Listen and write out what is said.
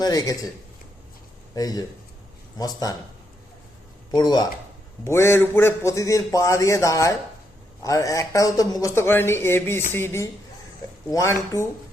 রেখেছে। এই যে মস্তান পড়ুয়া, বইয়ের উপরে প্রতিদিন পা দিয়ে দাঁড়ায়, আর একটাও তো মুখস্থ করেনি ABCD 1 2।